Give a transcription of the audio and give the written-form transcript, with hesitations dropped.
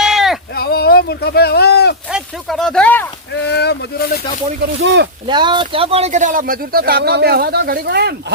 એ આવો આવો મૂર્ખાભાઈ, આવો. એ શું કરો છો? એ મજૂરોને ચા પાણી કરું છું. એટલે આ ચા પાણી કરે? મજૂર તો તાપના બેહવા તો ઘડી એમ.